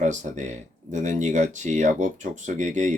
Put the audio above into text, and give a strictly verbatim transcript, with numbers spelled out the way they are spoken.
가라사대 너는 이같이 야곱 족속에게.